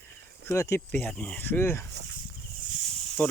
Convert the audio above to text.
เครือที่ 8 นี่คือต้น